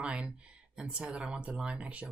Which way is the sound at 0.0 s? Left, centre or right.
Centre.